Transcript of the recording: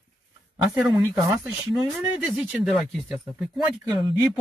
Asta e românica noastră și noi nu ne dezicem de la chestia asta. Păi cum adică îl iei pe